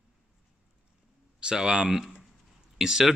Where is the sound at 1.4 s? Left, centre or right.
Right.